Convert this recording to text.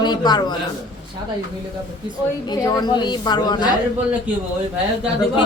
12 আনা। এই যে অনলি 12 আনা। বললে কি হবে? ওই ভাইয়ের যা দিবা।